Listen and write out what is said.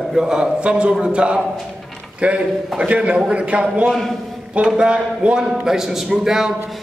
Thumbs over the top. Okay, again, now we're going to count one, pull it back, one, nice and smooth down.